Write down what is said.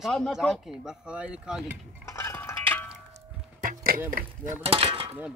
کار نکن. زن کنی، با خدای کار نکنی.